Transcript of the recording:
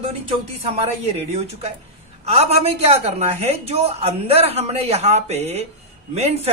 दूनी 34 हमारा ये रेडी हो चुका है। अब हमें क्या करना है, जो अंदर हमने यहाँ पे मेन।